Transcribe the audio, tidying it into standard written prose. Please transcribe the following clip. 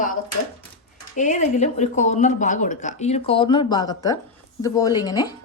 ഭാഗത്ത് ഏതെങ്കിലും ഒരു കോർണർ ഭാഗം എടുക്കുക. ഈ ഒരു കോർണർ ഭാഗത്ത് ഇതുപോലെ ഇങ്ങനെ